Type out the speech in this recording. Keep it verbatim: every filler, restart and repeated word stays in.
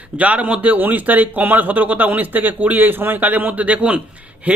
যার মধ্যে উনিশ তারিখ কমার সতর্কতা, উনিশ থেকে কুড়ি এই সময়কালের মধ্যে দেখুন।